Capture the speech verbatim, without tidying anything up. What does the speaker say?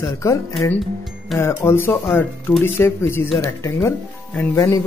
Circle and uh, also a two D shape which is a rectangle. And when